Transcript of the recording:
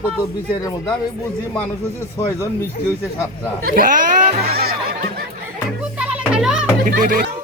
তো বিচারের মধ্যে আমি বুঝি মানুষ হচ্ছে 6 জন, মিষ্টি হয়েছে 7টা। কোন দালালে খাইলো?